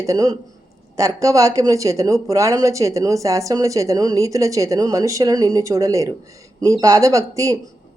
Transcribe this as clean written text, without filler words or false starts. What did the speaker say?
చేతను, తర్కవాక్యముల చేతను, పురాణముల చేతను, శాస్త్రముల చేతను, నీతుల చేతను మనుష్యులు నిన్ను చూడలేరు. నీ పాదభక్తి.